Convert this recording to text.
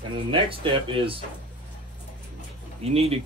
And the next step is you need to